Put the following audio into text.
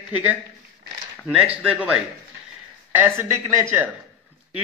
ठीक है, नेक्स्ट देखो भाई, एसिडिक नेचर।